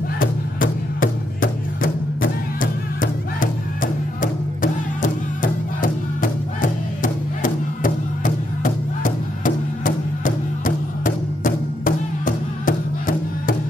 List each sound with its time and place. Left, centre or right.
0.2 s music: left